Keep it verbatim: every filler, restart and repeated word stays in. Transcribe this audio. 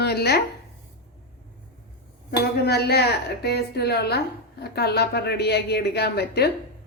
ഇല്ല, നമുക്ക് നല്ല ടേസ്റ്റിലുള്ള കള്ളപ്പം റെഡിയാക്കി എടുക്കാൻ പറ്റും.